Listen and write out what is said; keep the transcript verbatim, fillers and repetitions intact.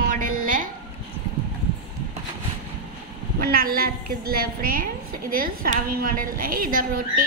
மாடலில் நல்லா இருக்குதுல்ல ஃப்ரெண்ட்ஸ். இது சாமி மாடலில் இதை ரொட்டேட்.